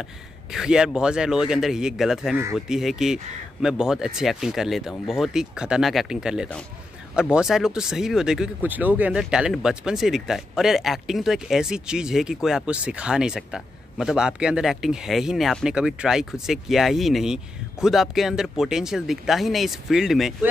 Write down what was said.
क्योंकि यार बहुत सारे लोगों के अंदर ये गलतफहमी होती है कि मैं बहुत अच्छी एक्टिंग कर लेता हूँ, बहुत ही खतरनाक एक्टिंग कर लेता हूँ। और बहुत सारे लोग तो सही भी होते हैं, क्योंकि कुछ लोगों के अंदर टैलेंट बचपन से ही दिखता है। और यार एक्टिंग तो एक ऐसी चीज़ है कि कोई आपको सिखा नहीं सकता। मतलब आपके अंदर एक्टिंग है ही नहीं, आपने कभी ट्राई खुद से किया ही नहीं, खुद आपके अंदर पोटेंशियल दिखता ही नहीं इस फील्ड में। तो।